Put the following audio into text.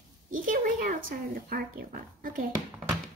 You can wait outside in the parking lot. Okay.